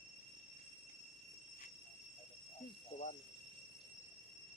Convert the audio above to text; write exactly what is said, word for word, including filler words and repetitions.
ក៏បាន។